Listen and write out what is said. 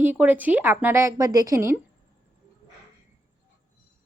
করেছি, আপনারা একবার দেখে নিন।